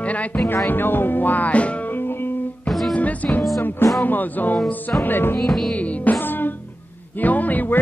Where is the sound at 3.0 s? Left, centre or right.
Left.